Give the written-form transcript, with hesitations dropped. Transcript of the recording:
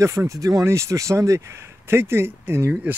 Different to do on Easter Sunday. Take the, and you,